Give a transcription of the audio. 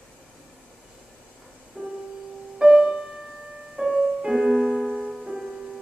(no speech)